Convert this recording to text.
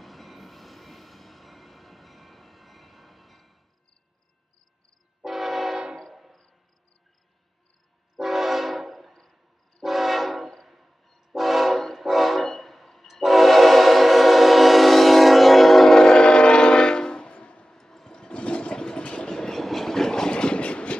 (no speech)